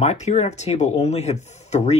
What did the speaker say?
My periodic table only had 3.